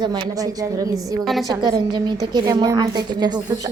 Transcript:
जमायला पाहिजे खरं म्हणजे. छान असे करंज्या मी इथं केलेले आहे, त्यामुळे मग त्याची तुम्ही बघू. जास्तच.